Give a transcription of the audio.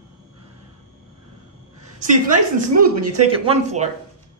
See, it's nice and smooth when you take it one floor.